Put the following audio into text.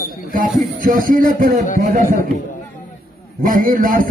काफी जोशीले पड़े बाजासर के। वहीं लास्ट।